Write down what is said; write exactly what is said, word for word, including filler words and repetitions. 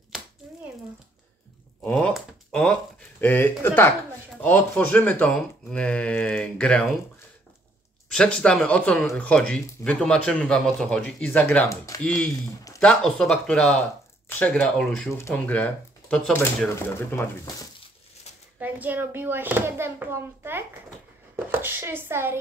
Nie ma. O, o. Yy, tak, otworzymy tą yy, grę. Przeczytamy, o co chodzi, wytłumaczymy Wam, o co chodzi i zagramy. I ta osoba, która przegra, Olusiu, w tą grę, to co będzie robiła? Wytłumacz widzom. Będzie robiła siedem pompek, trzy serie.